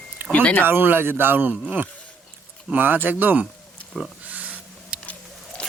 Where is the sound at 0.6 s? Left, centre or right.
Right.